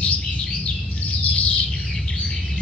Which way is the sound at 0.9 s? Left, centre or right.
Left.